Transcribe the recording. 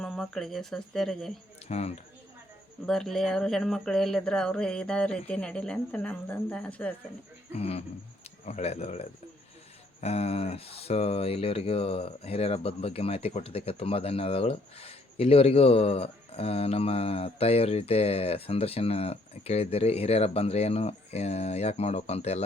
ಮೊಮ್ಮಕ್ಕಳಿಗೆ, ಸೊಸೆಯರಿಗೆ ಹ್ಞೂ ರೀ. ಬರಲಿ ಅವರು. ಹೆಣ್ಮಕ್ಳು ಎಲ್ಲಿದ್ರು ಅವರು ಇದೇ ರೀತಿ ನಡೀಲಿ ಅಂತ ನಮ್ದೊಂದು ಆಶ್ವಾಸನೆ. ಹ್ಞೂ ಹ್ಞೂ ಒಳ್ಳೆಯದು, ಒಳ್ಳೆಯದು. ಸೊ ಇಲ್ಲಿವರೆಗೂ ಹಿರಿಯರ ಹಬ್ಬದ ಬಗ್ಗೆ ಮಾಹಿತಿ ಕೊಟ್ಟಿದ್ದಕ್ಕೆ ತುಂಬ ಧನ್ಯವಾದಗಳು. ಇಲ್ಲಿವರೆಗೂ ನಮ್ಮ ತಾಯಿಯವ್ರ ಜೊತೆ ಸಂದರ್ಶನ ಕೇಳಿದ್ದೀರಿ. ಹಿರಿಯರ ಹಬ್ಬ ಅಂದರೆ ಏನು, ಯಾಕೆ ಮಾಡಬೇಕು ಅಂತ ಎಲ್ಲ.